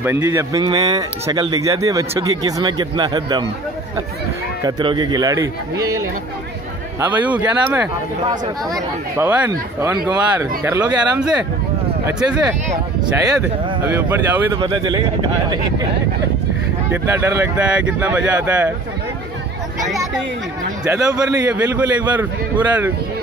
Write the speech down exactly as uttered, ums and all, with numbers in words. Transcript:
Bungee jumping में शक्ल दिख जाती है बच्चों की, किसमें कितना है दम। खतरों के खिलाड़ी। हाँ भाई, क्या नाम है? पवन। पवन कुमार। कर लोगे आराम से, अच्छे से? शायद अभी ऊपर जाओगे तो पता चलेगा कहाँ नहीं। कितना डर लगता है, कितना मजा आता है। ज्यादा ऊपर नहीं है बिल्कुल, एक बार पूरा।